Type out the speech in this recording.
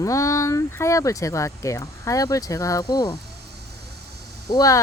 하엽을 제거할게요. 하엽을 제거하고, 우와.